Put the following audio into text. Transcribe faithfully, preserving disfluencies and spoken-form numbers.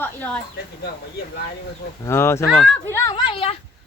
อีลอย ได้พี่น้องมาเยี่ยมลายนี่เว้ยพวก เออใช่บ่ อ้าวพี่น้องมาอีกอะ